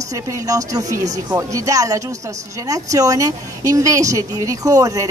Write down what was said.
Per il nostro fisico, gli dà la giusta ossigenazione invece di ricorrere.